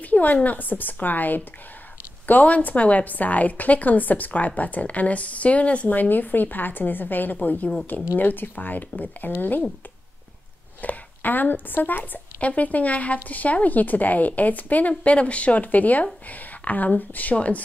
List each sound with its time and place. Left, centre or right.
0.0 s a woman's voice: left
10.8 s a woman's voice: left